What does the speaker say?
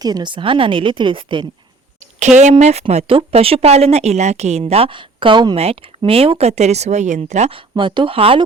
ಸಹ ನಾನಿಲ್ಲಿ ತಿಳಿಸ್ತೇನೆ. ಕೆಎಂಎಫ್ ಮತ್ತು ಪಶುಪಾಲನಾ ಇಲಾಖೆಯಿಂದ ಕೌಮ್ಯಾಟ್, ಮೇವು ಕತ್ತರಿಸುವ ಯಂತ್ರ ಮತ್ತು ಹಾಲು.